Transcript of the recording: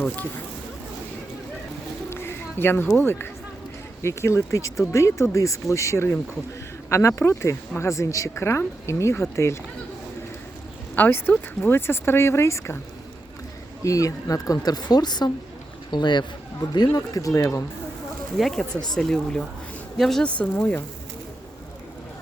Років. Янголик, який летить туди-туди з площі ринку, а напроти магазинчик Крам і мій готель. А ось тут вулиця Староєврейська. І над контрфорсом лев, будинок під левом. Як я це все люблю. Я вже сумую.